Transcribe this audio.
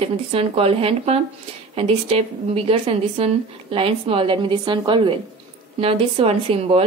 That means this one called hand palm, and this step bigger and this one line small, that means this one called well. Now this one symbol.